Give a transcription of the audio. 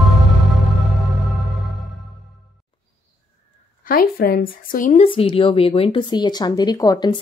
Hi friends, so in this video we are going to see a Chanderi cotton